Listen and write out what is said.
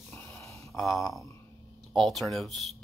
Alternatives.